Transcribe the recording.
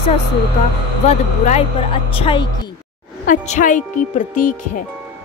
महिषासुर का वध बुराई पर अच्छाई की प्रतीक है।